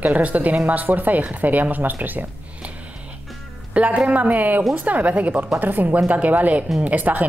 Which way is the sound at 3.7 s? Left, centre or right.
Right.